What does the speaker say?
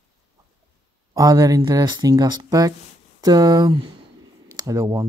Other interesting aspect, I don't want